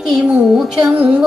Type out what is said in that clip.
మోక్షం.